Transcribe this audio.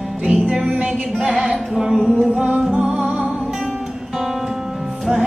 To either make it back or move along.